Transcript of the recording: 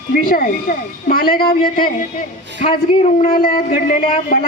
विषय: मालेगाव येथे खाजगी रुग्णालयात घडलेल्या.